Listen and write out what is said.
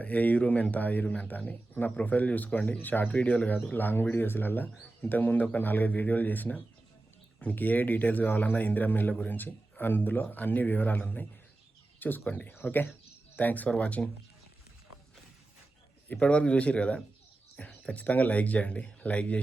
ఏ room ఎంత, ఈ room ఎంత అని. నా ప్రొఫైల్ చూసుకోండి. షార్ట్ వీడియోలు కాదు, లాంగ్ వీడియోస్లల్లో ఇంతకుముందు ఒక 4-5 వీడియోలు చేసిన. మీకు ఏ డీటెయిల్స్ కావాలన్నా ఇందిరమ్మ ఇళ్ళ గురించి అందులో అన్ని వివరాలు ఉన్నాయి, చూసుకోండి. Okay, thanks for watching. ఇప్పటివరకు చూసిరు కదా, ఖచ్చితంగా లైక్ చేయండి. లైక్ చేసి.